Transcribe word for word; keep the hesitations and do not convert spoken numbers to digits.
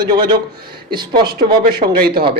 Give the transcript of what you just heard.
যোগাযোগ স্পষ্টভাবে সংজ্ঞায়িত হবে।